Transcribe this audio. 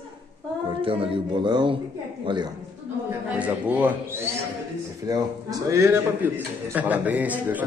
Cortando ali o bolão. Olha aí, ó. Coisa boa. E, filhão. Isso aí, né, papito? Parabéns, que Deus te